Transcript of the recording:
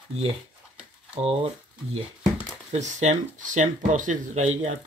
ये और ये, फिर सेम प्रोसेस रहेगी।